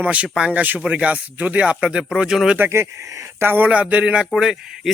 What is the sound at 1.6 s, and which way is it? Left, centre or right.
Speech, centre.